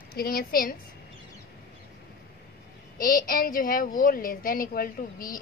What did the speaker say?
लिखेंगे since a n जो है वो less than equal to b।